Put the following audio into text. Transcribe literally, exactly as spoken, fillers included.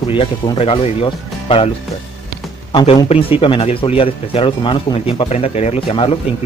Descubriría que fue un regalo de Dios para Lucifer. Aunque en un principio Amenadiel solía despreciar a los humanos, con el tiempo aprende a quererlos y amarlos e incluso.